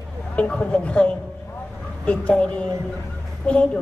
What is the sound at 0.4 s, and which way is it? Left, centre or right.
Speech, centre.